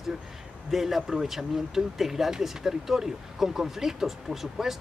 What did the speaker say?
Del aprovechamiento integral de ese territorio, con conflictos, por supuesto.